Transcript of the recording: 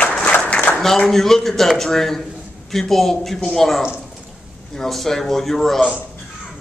Now, when you look at that dream, people want to, say, well, you were a